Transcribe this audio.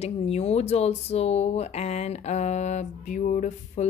Nudes also, and a beautiful.